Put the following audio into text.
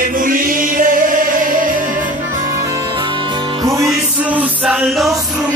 Murire cu Iisus al nostru.